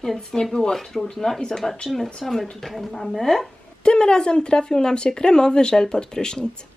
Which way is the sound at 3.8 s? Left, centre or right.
Left.